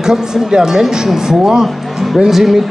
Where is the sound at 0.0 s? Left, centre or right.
Right.